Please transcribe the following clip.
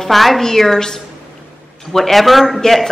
5 years, whatever gets